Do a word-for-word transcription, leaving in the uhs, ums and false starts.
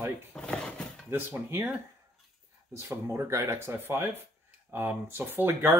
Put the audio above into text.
Like this one here. This is for the MotorGuide X i five. Um, so fully guarded.